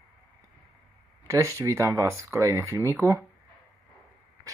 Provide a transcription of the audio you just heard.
Cześć, witam Was w kolejnym filmiku.